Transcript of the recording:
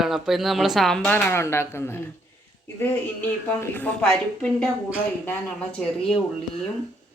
അപ്പോൾ ഇന്ന് നമ്മൾ സാമ്പാറാണ് ഉണ്ടാക്കുന്നത്. ഇത് ഇനിയിപ്പം പരിപ്പിന്റെ കൂടെ ഇടാനുള്ള ചെറിയ ഉള്ളിയും.